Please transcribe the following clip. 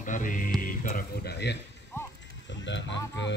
Dari Karamuda ya. Tendangan ke